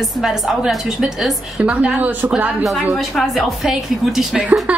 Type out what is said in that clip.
Weil das Auge natürlich mit ist. Wir machen nur Schokoladenglasur. Und dann sagen wir euch quasi auf Fake, wie gut die schmecken.